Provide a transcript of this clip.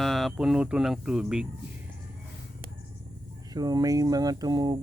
Puno to ng tubig. So may mga tumubo.